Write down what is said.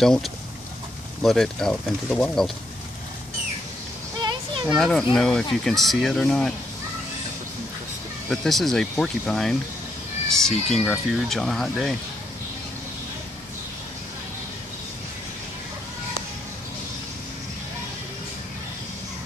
Don't let it out into the wild. And I don't know if you can see it or not, but this is a porcupine seeking refuge on a hot day.